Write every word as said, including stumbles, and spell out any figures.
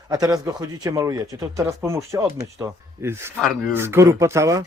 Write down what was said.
A teraz go chodzicie, malujecie. To teraz pomóżcie odmyć to. Czarny. Skorupa cała?